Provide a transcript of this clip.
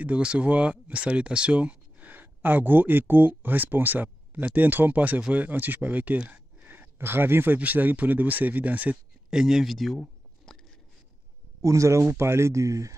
De recevoir mes salutations agro-éco-responsable. La terre ne trompe pas, c'est vrai, on ne touche pas avec elle. Ravi une fois de plus, chez Agripreneur de vous servir dans cette énième vidéo où nous allons vous parler de